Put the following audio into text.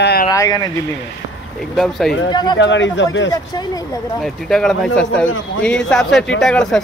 आएगा नहीं दिल्ली में। एकदम सही। Titagarh is the best. अच्छा ही नहीं लग रहा। नहीं, टीटागढ़ भाई सस्ता है, इस हिसाब से टीटागढ़ सस्ता।